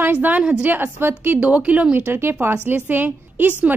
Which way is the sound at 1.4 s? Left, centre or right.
Right.